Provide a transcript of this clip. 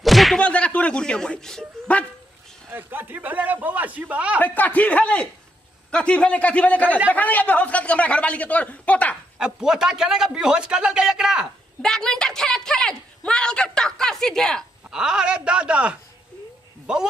Football जगह तोरे गुड़ के हुआ। भाग। कथी भेलै रे बौआ शिवा? कथी भेलै कथी भेलै कथी भेलै? देखा नहीं बेहोश कर हमरा घरवाली के तोर पोता। पोता केना के बेहोश कर देलकै एकरा? बैडमिंटन खेलत खेलत मारल के टक्कर सीधे। अरे दादा बौआ।